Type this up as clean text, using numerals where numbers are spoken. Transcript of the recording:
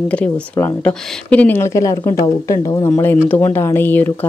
യൂസ്ഫുള്ളാണ് കേട്ടോ. പിന്നെ നിങ്ങൾക്ക് എല്ലാവർക്കും ഡൗട്ട് ഉണ്ടാവും, നമ്മൾ എന്തുകൊണ്ടാണ് ഈ ഒരു